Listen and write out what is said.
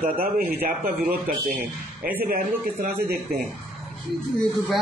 था वे हिजाब का विरोध करते हैं, ऐसे बयान को किस तरह से देखते हैं? ये तो।